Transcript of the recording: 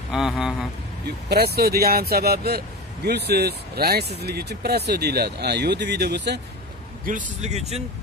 Aha. Простой deganim sababi gulsiz, rangsizligi uchun простой deyiladi. Ha, йодовый da bo'lsa gulsizligi uchun.